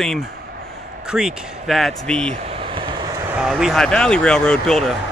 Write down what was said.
Same creek that the Lehigh Valley Railroad built a